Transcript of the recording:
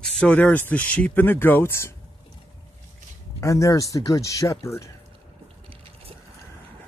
So there's the sheep and the goats, and there's the good shepherd.